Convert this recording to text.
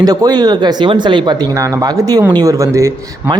இந்த கோயிலில் இருக்க சிவன் சிலை பார்த்தீங்கன்னா நம்ம அகத்திய முனிவர் வந்து மண்